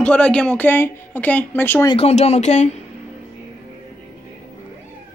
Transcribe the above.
Play that game, okay? Okay, make sure when you come down, okay?